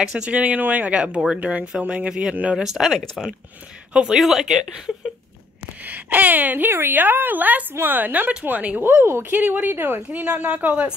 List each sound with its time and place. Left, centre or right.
0.1 s speech: right
0.4 s a woman's voice: right
0.9 s speech: right
5.9 s a woman's voice: right
8.8 s a woman's voice: right
9.3 s speech: right
10.1 s a woman's voice: right